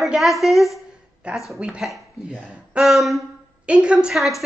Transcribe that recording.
Gas is, that's what we pay. You got it. Income taxes.